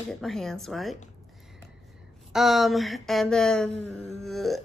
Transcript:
Get my hands right. And then